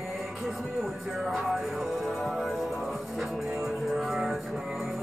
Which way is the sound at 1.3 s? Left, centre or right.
Centre.